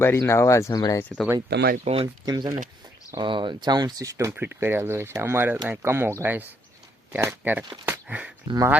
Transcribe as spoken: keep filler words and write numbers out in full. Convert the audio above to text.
બારીના અવાજ સંભળાય છે. તો ભાઈ, તમારી પવન કેમ છે ને sound system fit કરેલું હોય છે. અમારે ત્યાં કમો ગાઈસ, ક્યારેક ક્યારેક. મહા.